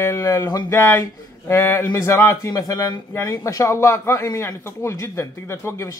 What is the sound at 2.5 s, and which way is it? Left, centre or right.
Speech, left.